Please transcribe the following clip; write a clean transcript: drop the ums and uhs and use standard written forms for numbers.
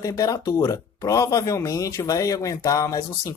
temperatura. Provavelmente vai aguentar mais uns